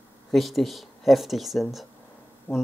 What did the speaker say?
richtig heftig sind. Und